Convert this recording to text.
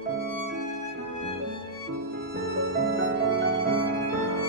(no speech)